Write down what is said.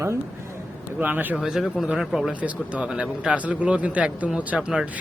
এগুলো আনাসে হয়ে যাবে, কোনো ধরনের প্রবলেম ফেস করতে হবে না। এবং টার্সেলগুলো কিন্তু একদম হচ্ছে আপনার।